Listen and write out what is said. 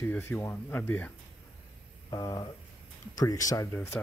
To you if you want. I'd be pretty excited if that.